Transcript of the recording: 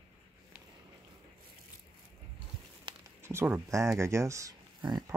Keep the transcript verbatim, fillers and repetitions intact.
Some sort of bag, I guess. All right.